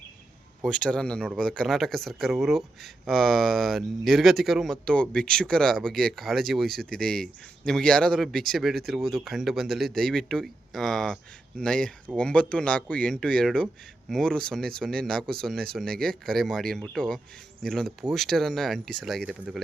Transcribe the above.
ಪೋಸ್ಟರನ್ನು ನೋಡ್ಬೋದು. ಕರ್ನಾಟಕ ಸರ್ಕಾರವರು ನಿರ್ಗತಿಕರು ಮತ್ತು ಭಿಕ್ಷುಕರ ಬಗ್ಗೆ ಕಾಳಜಿ ವಹಿಸುತ್ತಿದೆ. ನಿಮಗೆ ಯಾರಾದರೂ ಭಿಕ್ಷೆ ಬೇಡುತ್ತಿರುವುದು ಕಂಡು ಬಂದಲ್ಲಿ ದಯವಿಟ್ಟು 9482300400ಗೆ ಕರೆ ಮಾಡಿ ಅಂದ್ಬಿಟ್ಟು ಇಲ್ಲೊಂದು ಪೋಸ್ಟರನ್ನು ಅಂಟಿಸಲಾಗಿದೆ ಬಂಧುಗಳೇ.